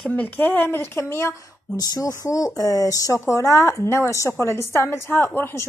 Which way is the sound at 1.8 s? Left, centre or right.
Left.